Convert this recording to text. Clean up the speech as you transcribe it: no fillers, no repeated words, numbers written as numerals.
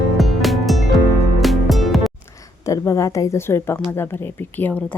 तर बघा, आता इथं स्वयंपाक माझा बऱ्यापैकी आवरत.